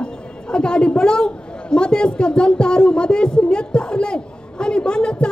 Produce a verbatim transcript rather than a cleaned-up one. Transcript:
अगाडि बढाउँ। मधेसका जनताहरू, मधेसी नेताहरूलाई हामी भन्न।